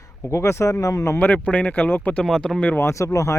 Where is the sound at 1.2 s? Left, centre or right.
Left.